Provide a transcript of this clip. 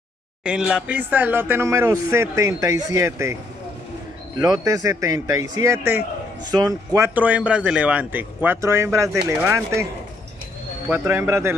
En la pista, el lote número 77. Lote 77 son 4 hembras de levante. 4 hembras de levante. 4 hembras de